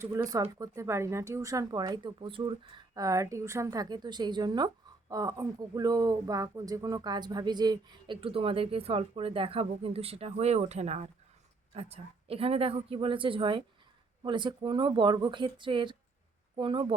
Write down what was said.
কাজগুলো সলভ করতে পারি না। টিউশন পড়াই তো, প্রচুর টিউশন থাকে, তো সেই জন্য অঙ্কগুলো বা যে কোনো কাজ ভাবি যে একটু তোমাদেরকে সলভ করে দেখাবো, কিন্তু সেটা হয়ে ওঠে না আর। আচ্ছা, এখানে দেখো কি বলেছে ঝয়, বলেছে কোনো বর্গক্ষেত্রের কোনো।